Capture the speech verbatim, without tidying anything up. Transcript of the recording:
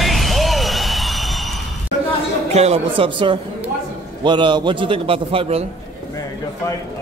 Caleb, what's up, sir? What uh, what'd you think about the fight, brother? Man, good fight.